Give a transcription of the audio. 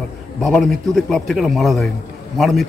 বাবার মৃত্যুতে ক্লাব থেকে একটা মারা দেয়নি, মার মৃত্যু।